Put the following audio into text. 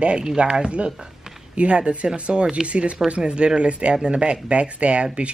That, you guys, look. You have the Ten of Swords. You see this person is literally stabbed in the back, backstabbed, betrayed.